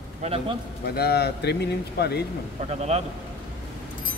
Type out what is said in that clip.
Vai dar quanto? Vai dar 3 milímetros de parede, mano. Pra cada lado?